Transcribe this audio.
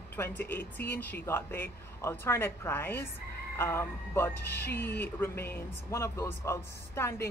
2018, she got the alternate prize, but she remains one of those outstanding